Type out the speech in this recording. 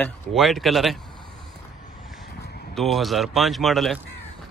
White colour है, 2005 model है।